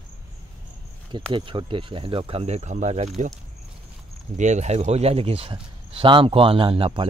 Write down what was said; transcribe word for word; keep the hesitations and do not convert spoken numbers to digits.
कितने छोटे से हैं, दो खंभे खंभा रख दो, देर है हो जाए, लेकिन शाम को आना ना पड़े।